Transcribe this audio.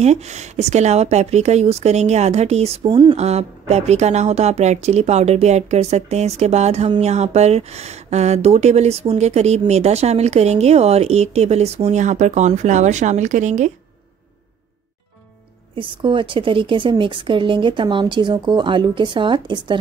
है। इसके अलावा पेपरिका यूज़ करेंगे आधा टीस्पून। पेपरिका ना हो तो आप red chilli powder भी ऐड कर सकते हैं। इसके बाद हम यहाँ पर 2 टेबल स्पून के करीब मैदा शामिल करेंगे और 1 टेबल स्पून यहाँ पर कॉर्नफ्लावर शामिल करेंगे। इसको अच्छे तरीके से मिक्स कर लेंगे तमाम चीज़ों को आलू के साथ इस तरह।